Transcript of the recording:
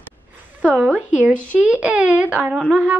So here she is. I don't know how